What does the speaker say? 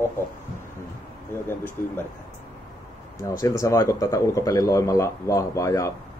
Oho. Ei oikein pysty ymmärtämään. No, siltä se vaikuttaa, että ulkopelin Loimaalla vahvaa ja